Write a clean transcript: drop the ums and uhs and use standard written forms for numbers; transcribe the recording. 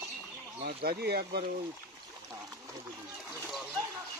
মাছ দাঁড়িয়ে একবার ওই।